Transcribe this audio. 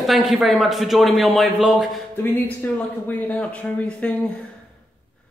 Thank you very much for joining me on my vlog. Do we need to do like a weird outro-y thing?